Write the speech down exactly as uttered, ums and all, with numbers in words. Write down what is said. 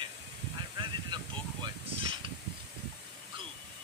I read it in a book once. Cool.